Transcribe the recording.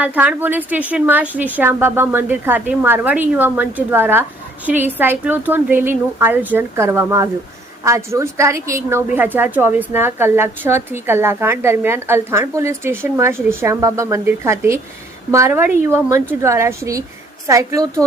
Althan police સ્ટેશનમાં શ્રી શ્યામબાબા મંદિર ખાતે મારવાડી યુવા મંચ દ્વારા શ્રી સાયક્લોથોન રેલીનું આયોજન કરવામાં આવ્યું. આજ રોજ તારીખ 1/9/2024ના કલાક 6થી કલાક 8 દરમિયાન અલથાણ પોલીસ સ્ટેશનમાં શ્રી શ્યામબાબા મંદિર ખાતે મારવાડી યુવા મંચ દ્વારા શ્રી સાયક્લોથોન.